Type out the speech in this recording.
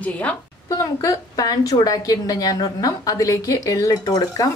ചെയ്യാം. ഇപ്പൊ നമുക്ക് പാൻ ചൂടാക്കിയിട്ടുണ്ട് ഞാൻ ഒരെണ്ണം. അതിലേക്ക് എള്ളിട്ട് കൊടുക്കാം.